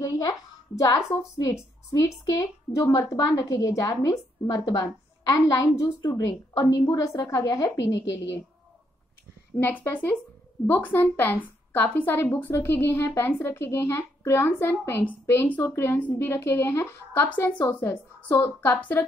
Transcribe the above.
गई है। Jars of sweets, sweets के जो मर्तबान रखे गए, jar means Martaban. And lime juice to drink, और नींबू रस रखा गया है पीने के लिए। Next passage, books and pens, काफी सारे बुक्स रखे गए हैं, पेन्स रखे गए हैं। Crayons and paints, paints और क्रेयॉन्स भी रखे गए हैं। Cups and saucers, so cups रखे।